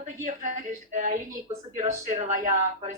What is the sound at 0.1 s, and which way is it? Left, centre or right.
Speech, right.